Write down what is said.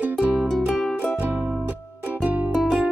(no speech)